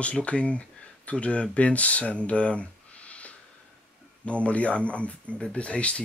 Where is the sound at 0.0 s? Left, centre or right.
Left.